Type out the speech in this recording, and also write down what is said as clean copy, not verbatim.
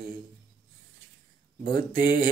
बुद्धि।